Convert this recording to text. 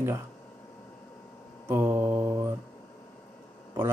Venga. Por la